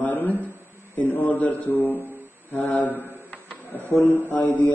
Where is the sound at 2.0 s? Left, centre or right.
Left.